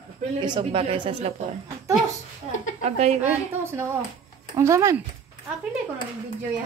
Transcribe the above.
Isog ba kay sa slapo? Antos. Agay oy. Antos no. Unsa man? Ah, pili ko na ng video ya.